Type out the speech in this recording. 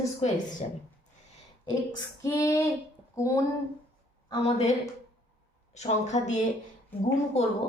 Square এসে যাবে। এক্সকে কোন আমাদের সংখ্যা দিয়ে গুণ করব।